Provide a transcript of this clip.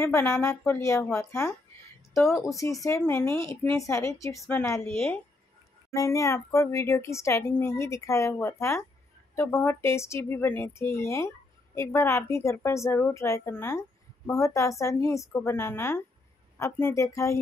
बनाना को लिया हुआ था, तो उसी से मैंने इतने सारे चिप्स बना लिए। मैंने आपको वीडियो की स्टार्टिंग में ही दिखाया हुआ था, तो बहुत टेस्टी भी बने थे ये। एक बार आप भी घर पर ज़रूर ट्राई करना, बहुत आसान है इसको बनाना। आपने देखा ही।